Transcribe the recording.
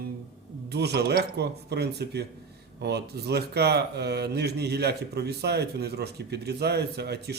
Дуже легко, в принципі. От, злегка нижні гіляки провісають, вони трошки підрізаються, а ті,